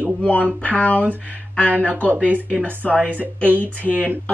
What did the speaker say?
£1, and I got this in a size 18.